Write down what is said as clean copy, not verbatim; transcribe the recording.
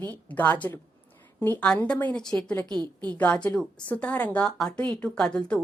గాజులు. నీ అందమైన చేతులకి ఈ గాజులు సుతారంగా అటు ఇటు కదులుతూ.